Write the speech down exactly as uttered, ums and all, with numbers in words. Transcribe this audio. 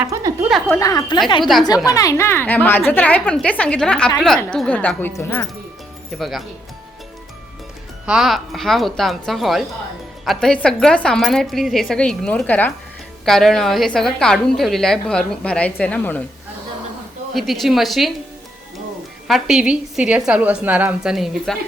दाखव ना, तू दाखव ना आपलं काय. नाही, तू दाखव ना. तुझं पण आहे ना. बघ ना, नाही, माझं तर आहे, पण ते सांगितलं ना. मग काय झालं? आपलं तू घर हा. दाखव इथून. हा, हे बघा, हा हा होता आमचा हॉल. आता हे सगळं सामान आहे, प्लीज हे सगळं इग्नोर करा, कारण अं, हे सगळं काढून ठेवलेलं आहे, भरून भरायचं आहे ना म्हणून. ही तिची मशीन, हा T V, serial चालू असणारा आमचा नेहमीचा.